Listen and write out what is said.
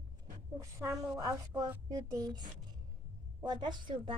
Somewhere else for a few days. Well, that's too bad.